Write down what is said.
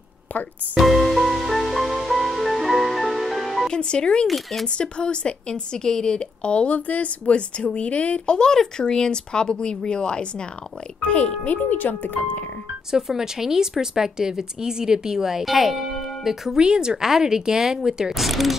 Parts. Considering the Instapost that instigated all of this was deleted, a lot of Koreans probably realize now, like, hey, maybe we jumped the gun there. So from a Chinese perspective, it's easy to be like, hey, the Koreans are at it again with their exclusion.